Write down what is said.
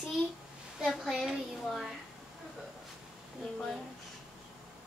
See the player you are. You mean.